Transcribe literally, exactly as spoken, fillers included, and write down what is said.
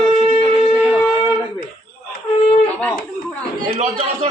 এই লজ্জা।